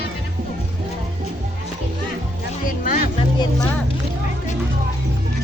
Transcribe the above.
น้ำเย็นมาก น้ำเย็นมาก